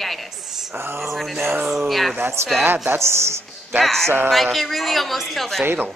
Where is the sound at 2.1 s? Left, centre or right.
Right.